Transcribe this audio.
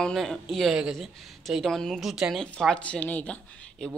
ইয়ে হয়ে গেছে। তো এটা আমার নতুন channel, first channel এটা। এবং।